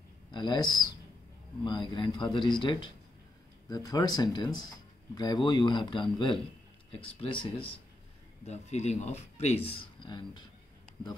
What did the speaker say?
Alas, my grandfather is dead. The third sentence, bravo, you have done well, expresses the feeling of praise. And the